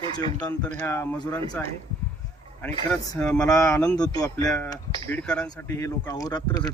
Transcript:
महत्त्वाचं योगदान तर ह्या मजुरांचं आहे आणि खरंच मला आनंद होतो, आपल्या बीडकरांसाठी हे लोक अहोरात्र.